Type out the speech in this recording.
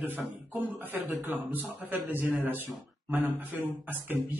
De famille, comme du affaire de clan, du sax affaire de génération, maanaam affaire askan bi.